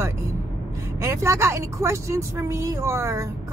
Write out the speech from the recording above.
Button. And if y'all got any questions for me or